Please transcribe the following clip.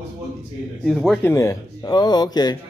He's working there. Oh, okay.